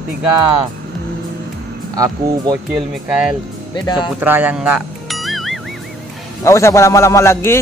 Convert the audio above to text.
Tiga. Aku Bocil Mikael Beda. Seputra yang enggak usah berlama-lama lagi.